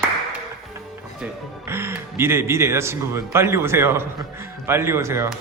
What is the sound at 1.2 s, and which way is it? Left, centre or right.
Speech, centre.